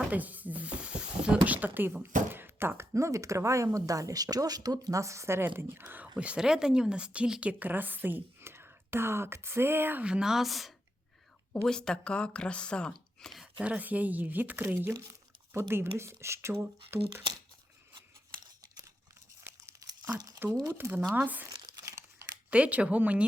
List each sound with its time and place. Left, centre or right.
0.1 s speech: right
2.3 s a sound: right
2.9 s speech: right
6.1 s a woman's voice: centre; by 10.0 s right
10.0 s speech: centre
11.6 s speech: centre
13.6 s speech: right
15.5 s a woman's voice: right
20.1 s speech: right
21.2 s speech: right
22.4 s speech: right